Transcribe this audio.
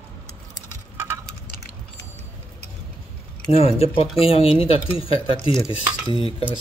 Nah, cepotnya yang ini tadi kayak tadi ya guys, dikasih.